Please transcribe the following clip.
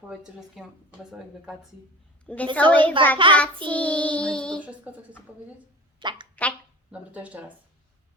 Powiedzcie wszystkim wesołych wakacji. Wesołych wakacji! No i to wszystko, co chcecie powiedzieć? Tak. Tak. Dobra, to jeszcze raz.